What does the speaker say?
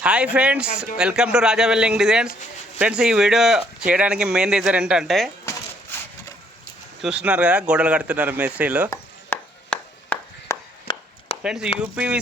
Hi friends, welcome to Raja Welding Designs. Friends, ఈ video చేయడానికి main reason ఏంటంటే, చూస్తున్నారు కదా, గోడలు కడుతున్నారు మేస్త్రీలు. Friends, UPVC.